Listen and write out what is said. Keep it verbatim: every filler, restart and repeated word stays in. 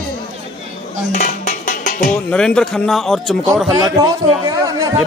तो नरेंद्र खन्ना और चमकौर हल्ला के बीच में।